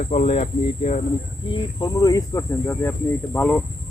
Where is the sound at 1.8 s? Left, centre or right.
Centre.